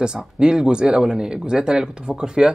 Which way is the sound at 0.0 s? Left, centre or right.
Right.